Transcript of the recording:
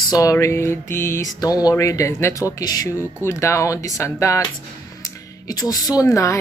Sorry, this, don't worry, there's network issue, cool down, this and that. It was so nice.